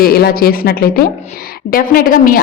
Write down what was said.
ఇలా చేసినట్లయితే డెఫినెట్గా మీ